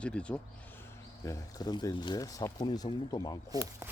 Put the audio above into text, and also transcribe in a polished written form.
질이죠. 예, 그런데 이제 사포닌 성분도 많고.